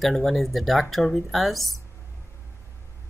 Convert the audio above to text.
Second one is the doctor with us.